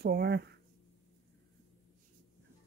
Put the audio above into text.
4.